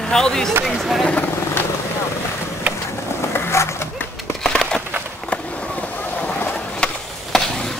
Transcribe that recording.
How these things happen.